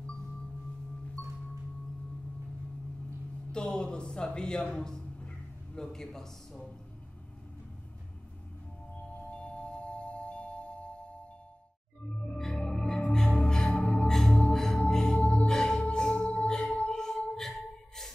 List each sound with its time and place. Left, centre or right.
3.5 s a man's voice: centre
9.0 s music: centre
12.4 s music: centre